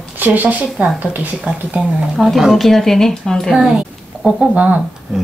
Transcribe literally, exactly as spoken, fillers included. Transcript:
注射した時しか来てない。あ、でも大きな手ね、本当に。はい。ここが。